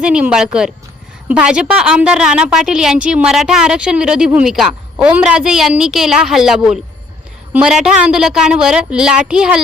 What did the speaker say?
निंबाळकर. भाजपा आमदार राणा पाटील यांची मराठा आरक्षण विरोधी भूमिका, ओमराजे यांनी केला हल्लाबोल. मराठा आंदोलकांवर लाठी हल्ला.